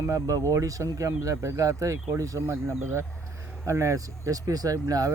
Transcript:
અમે બહોળી સંખ્યામાં બધા ભેગા થઈ કોળી સમાજના બધા અને એસપી સાહેબને આવે.